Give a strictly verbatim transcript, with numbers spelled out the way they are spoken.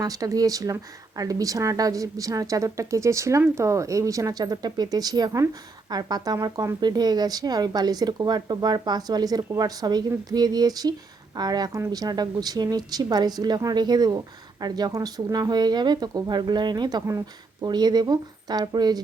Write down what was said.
মাছটা ধুয়েছিলাম। আর বিছানাটা, যে বিছানার চাদরটা কেচেছিলাম, তো এই বিছানার চাদরটা পেতেছি এখন। আর পাতা আমার কমপ্লিট হয়ে গেছে। আর ওই বালিশের কভার টোভার, পাশ বালিশের কভার সবই কিন্তু ধুয়ে দিয়েছি। আর এখন বিছানাটা গুছিয়ে নিচ্ছি, বালিশগুলো এখন রেখে দেবো। আর যখন শুকনো হয়ে যাবে তো কভারগুলো এনে তখন পরিয়ে দেবো। তারপরে।